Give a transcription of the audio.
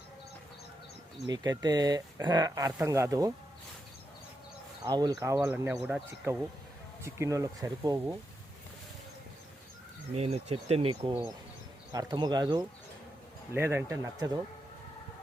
మీకైతే అర్థం కాదు. ఆవులు కావాలన్నా కూడా చిక్కవు, చిక్కిన వాళ్ళకి సరిపోవు. నేను చెప్తే మీకు అర్థము కాదు, లేదంటే నచ్చదు.